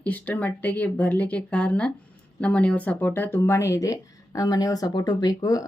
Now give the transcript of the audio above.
ಇಷ್ಟರ ಮಟ್ಟಿಗೆ ಬರಲಿಕ್ಕೆ ಕಾರಣ ನಮ್ಮ ಮನೆಯವ್ರ ಸಪೋರ್ಟ ತುಂಬಾ ಇದೆ. ಮನೆಯವ್ರ ಸಪೋರ್ಟು ಬೇಕು.